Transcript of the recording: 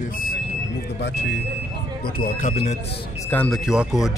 This, remove the battery, go to our cabinet, scan the QR code.